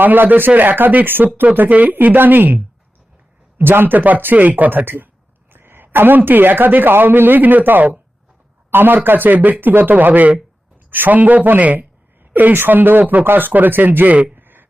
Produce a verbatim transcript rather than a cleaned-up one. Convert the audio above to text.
বাংলাদেশের একাধিক সূত্র থেকে ইদানিং জানতে পারছি এই কথাটি। এমনকি একাধিক আওয়ামী লীগ নেতাও আমার কাছে ব্যক্তিগতভাবে সংগোপনে এই সন্দেহ প্রকাশ করেছেন যে।